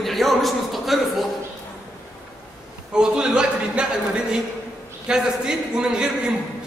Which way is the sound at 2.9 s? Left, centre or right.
Centre.